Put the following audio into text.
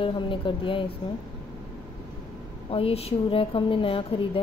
हमने कर दिया है इसमें। और ये शू रैक हमने नया ख़रीदा।